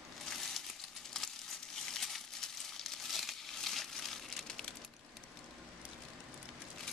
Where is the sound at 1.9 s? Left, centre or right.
Centre.